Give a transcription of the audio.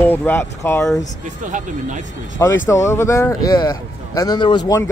Gold wrapped cars. They still have them in Knightsbridge. Are they still over there? Yeah. And then there was one